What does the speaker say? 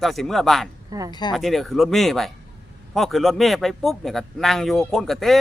แต่สิเมือบ้าน ค่ะ ค่ะ มาที่นี่ก็ขึ้นรถเมล์ไป พอขึ้นรถเมล์ไปปุ๊บเนี่ยก็นั่งอยู่คนก็เต็